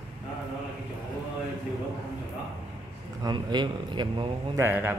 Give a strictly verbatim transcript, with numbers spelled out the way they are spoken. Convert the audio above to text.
Đó, đó là cái chỗ điều đốt không chỗ đó. Không, ý em có vấn đề là.